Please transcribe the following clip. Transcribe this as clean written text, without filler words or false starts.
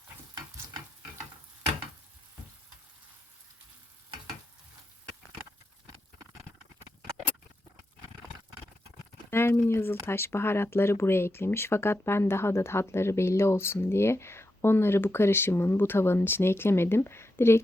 Nermin Yazıltaş baharatları buraya eklemiş fakat ben daha da tatları belli olsun diye onları bu karışımın, bu tavanın içine eklemedim. Direkt